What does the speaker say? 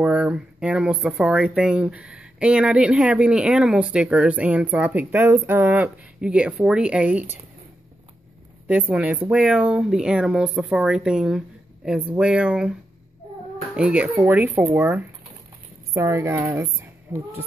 Animal safari theme. And I didn't have any animal stickers, and so I picked those up. You get 48. This one as well, the animal safari theme as well. And you get 44. Sorry guys, just